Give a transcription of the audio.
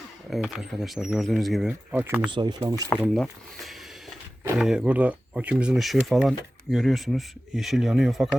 Evet arkadaşlar, gördüğünüz gibi akümüz zayıflamış durumda. Burada akümüzün ışığı falan görüyorsunuz. Yeşil yanıyor fakat.